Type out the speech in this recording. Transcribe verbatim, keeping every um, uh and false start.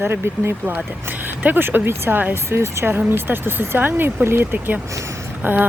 Заробітної плати. Також обіцяє в свою чергу Міністерство соціальної політики.